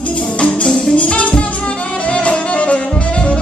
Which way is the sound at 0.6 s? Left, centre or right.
Centre.